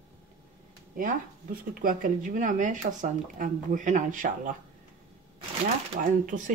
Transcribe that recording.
Ya buskudka waa kala jibinaa, meeshaas aan buuxinaa insha Allah. Ya waa idin tusi.